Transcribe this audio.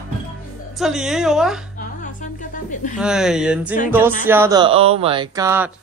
这里也有啊。啊，三个大便。哎，眼睛都瞎的，Oh my god！